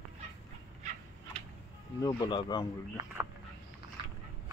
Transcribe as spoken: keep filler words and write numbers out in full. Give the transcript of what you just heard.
लो भला काम कर दिया।